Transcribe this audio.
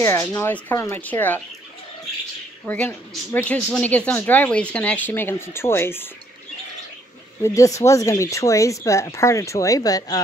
I'm always covering my chair up. Richard's, when he gets down the driveway, he's going to actually make him some toys. This was going to be toys, but a part of toy, but.